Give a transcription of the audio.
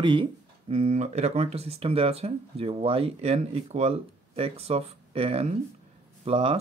ধরি এরকম একটা সিস্টেম দেওয়া আছে যে y n equal x of n plus।